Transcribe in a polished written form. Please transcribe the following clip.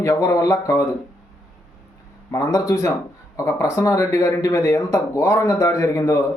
ఎవరి వల్ల కాదు. మనందరం చూసాం, ఒక ప్రసన్నారెడ్డి గారి ఇంటి మీద ఎంత ఘోరంగా దాడి జరిగిందో.